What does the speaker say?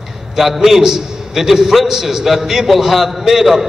That means the differences that people have made up.